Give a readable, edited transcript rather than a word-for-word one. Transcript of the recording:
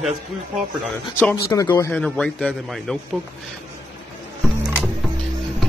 Has blue paw print on it. So I'm just going to go ahead and write that in my notebook.